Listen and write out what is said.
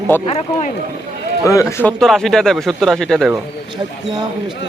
আরো কমাইব। 70-80 টাকা দেবো, 70-80 টাকা দেবো। 60 টাকা, 50 টাকা।